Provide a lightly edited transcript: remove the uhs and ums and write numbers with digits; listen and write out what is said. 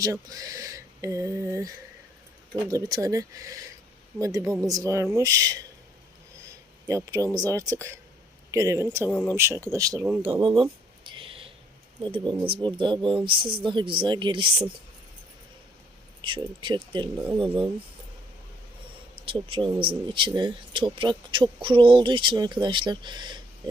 Burada bir tane madibamız varmış. Yaprağımız artık görevini tamamlamış arkadaşlar. Onu da alalım. Madibamız burada bağımsız daha güzel gelişsin. Şöyle köklerini alalım. Toprağımızın içine. Toprak çok kuru olduğu için arkadaşlar.